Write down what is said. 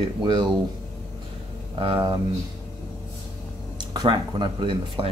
It will crack when I put it in the flame.